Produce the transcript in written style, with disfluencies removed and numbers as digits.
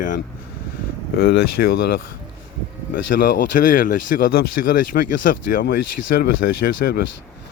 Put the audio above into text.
Yani. Öyle şey olarak. Mesela otele yerleştik, adam sigara içmek yasak diyor ama içki serbest, her şey serbest.